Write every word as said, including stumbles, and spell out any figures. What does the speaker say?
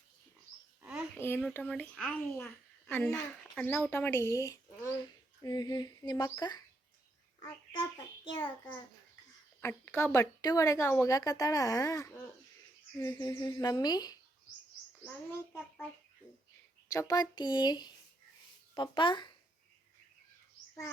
ಏನು ಊಟ ಮಾಡಿ? ಅನ್ನ. ಅನ್ನ ಅನ್ನ ಊಟ ಮಾಡಿ. ಹ್ಞೂ ಹ್ಞೂ ನಿಮ್ಮ ಅಕ್ಕ? ಅಕ್ಕ ಬಟ್ಟೆ. ಅಕ್ಕ ಬಟ್ಟೆ ಒಳಗ ಒಗಾಕತ್ತಾಳ. ಹ್ಞೂ ಹ್ಞೂ ಹ್ಞೂ ಮಮ್ಮಿ? ಮಮ್ಮಿ ಚಪಾತಿ. ಚಪಾತಿ. ಪಪ್ಪ?